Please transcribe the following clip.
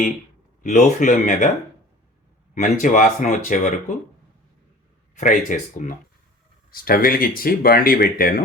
లో ఫ్లేమ్ మీద మంచి వాసన వచ్చే వరకు ఫ్రై చేసుకుందాం. స్టవ్ వెలిగించి బాండీ పెట్టాను.